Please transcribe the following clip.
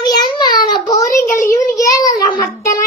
ಏನ್ ಮಾಡೋಣ ಬೋರಿಂಗ್ ಅಲ್ಲಿ ಇವ್ನಿಗೆ ಹೇಳಲ್ಲ ಮತ್ತೆ.